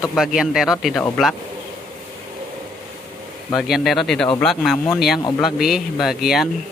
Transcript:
Untuk bagian terot tidak oblak. Bagian terot tidak oblak, namun yang oblak di bagian